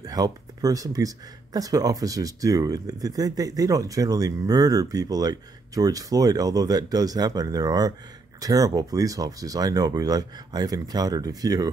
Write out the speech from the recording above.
Help the person, because that's what officers do. They don't generally murder people like George Floyd, although that does happen, and there are terrible police officers. I know, because I have encountered a few.